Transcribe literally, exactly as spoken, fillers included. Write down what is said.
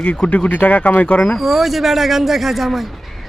কি কোটি কোটি টাকা কামাই করে না? ওই যে বেড়া গাঞ্জা খায় জামাই।